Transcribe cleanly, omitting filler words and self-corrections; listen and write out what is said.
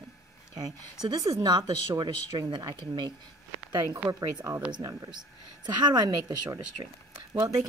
Okay, so this is not the shortest string that I can make that incorporates all those numbers. So how do I make the shortest string? Well, they